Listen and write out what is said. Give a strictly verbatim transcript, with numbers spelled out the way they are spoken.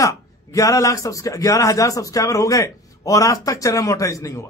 ग्यारह लाख ग्यारह हजार सब्सक्राइबर हो गए और आज तक चैनल मोनेटाइज नहीं हुआ।